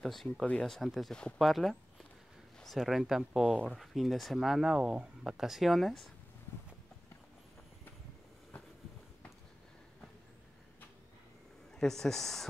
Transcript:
5 días antes de ocuparla. Se rentan por fin de semana o vacaciones. Este es